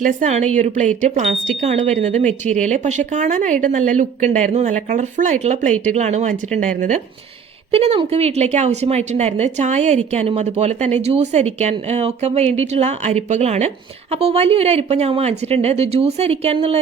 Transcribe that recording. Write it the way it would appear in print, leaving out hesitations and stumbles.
Less ആണ് ഈ ഒരു പ്ലേറ്റ്, പ്ലാസ്റ്റിക് ആണ് വരുന്നത് മെറ്റീരിയൽ. പക്ഷേ കാണാനായിട്ട് നല്ല ലുക്ക് ഉണ്ടായിരുന്നു. നല്ല കളർഫുൾ ആയിട്ടുള്ള പ്ലേറ്റുകളാണ് വാങ്ങിച്ചിട്ടുണ്ടായിരുന്നത്. പിന്നെ നമുക്ക് വീട്ടിലേക്ക് ആവശ്യമായിട്ടുണ്ടായിരുന്നത് ചായ അരിക്കാനും അതുപോലെ തന്നെ ജ്യൂസ് അരിക്കാൻ ഒക്കെ വേണ്ടിയിട്ടുള്ള അരിപ്പകളാണ്. അപ്പോൾ വലിയൊരു അരിപ്പ ഞാൻ വാങ്ങിച്ചിട്ടുണ്ട്. ഇത് ജ്യൂസ് അരിക്കാൻ എന്നുള്ള